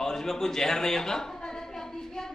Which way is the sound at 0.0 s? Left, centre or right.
Centre.